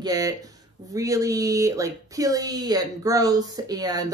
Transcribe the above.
Get really like peely and gross, and